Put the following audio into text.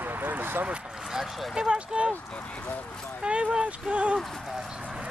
They're in the summertime. Actually, Hey, Roscoe. Hey, Roscoe.